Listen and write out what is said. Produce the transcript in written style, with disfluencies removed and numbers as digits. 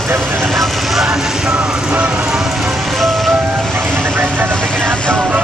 Devil in the house of the rising sun.